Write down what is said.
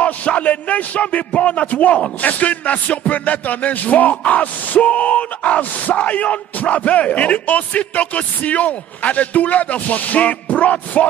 Shall a nation be born at once? Est-ce qu'une nation peut naître en un jour? For as soon as Zion travailed, Il dit aussitôt que Sion a des douleurs d'enfantement, she brought forth.